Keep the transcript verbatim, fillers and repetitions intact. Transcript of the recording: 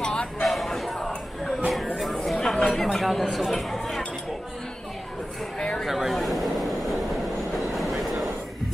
Oh my god, that's so good. Very.